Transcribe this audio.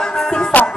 12